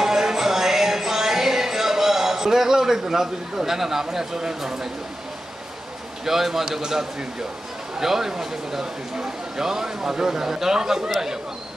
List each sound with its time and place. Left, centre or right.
0.0 s music: centre
4.6 s speech: centre
6.2 s a man's voice: centre